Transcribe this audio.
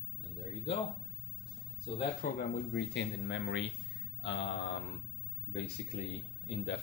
And there you go. So that program will be retained in memory, basically indefinitely.